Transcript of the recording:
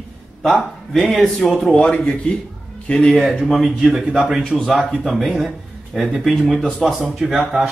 Tá? Vem esse outro O-ring aqui, que ele é de uma medida que dá pra gente usar aqui também, né? Depende muito da situação que tiver a caixa.